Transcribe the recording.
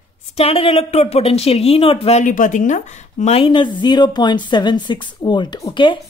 Standard electrode potential E naught value பார்த்தீங்கன்னா -0.76 volt. Okay.